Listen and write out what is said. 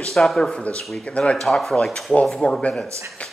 Stop there for this week, and then I talk for like 12 more minutes.